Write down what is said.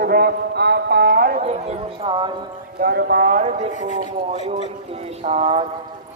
आपार देखो सारी दरबार देखो मयूर के साथ।